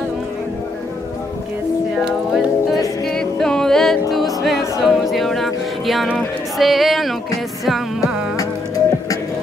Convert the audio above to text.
Que se ha vuelto esquizo de tus besos y ahora ya no sé lo que es amar.